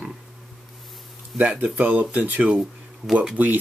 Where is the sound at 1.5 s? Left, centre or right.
Right.